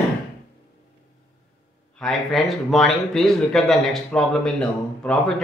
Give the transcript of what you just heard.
Hi friends, good morning. Please look at the next problem in profit.